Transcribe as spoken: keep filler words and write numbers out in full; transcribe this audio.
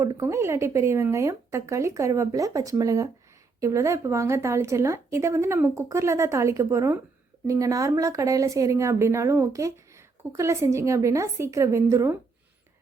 போட்டுக்கோங்க, இல்லாட்டி பெரிய வெங்காயம், தக்காளி, கருவேப்பிலை, பச்சை மிளகாய், இவ்வளோ தான். இப்போ வாங்க தாளிச்சிடலாம். இதை வந்து நம்ம குக்கரில் தான் தாளிக்க போகிறோம். நீங்கள் நார்மலாக கடாயில் செய்கிறீங்க அப்படின்னாலும் ஓகே, குக்கரில் செஞ்சீங்க அப்படின்னா சீக்கிரம் வெந்துடும்.